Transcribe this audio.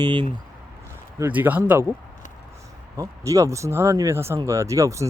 네가 한다고? 어? 네가 무슨 하나님의 사상가야? 네가 무슨.